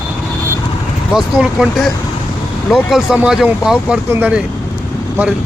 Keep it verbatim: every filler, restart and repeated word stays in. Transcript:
వస్తువులు కొంటే లోకల్ సమాజం బాగుపడుతుందని మరి.